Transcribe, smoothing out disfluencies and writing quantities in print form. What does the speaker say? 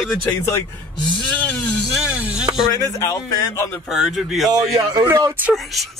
The chain's like, Corinna's outfit on the Purge would be amazing. Oh yeah, oh no, Trisha's.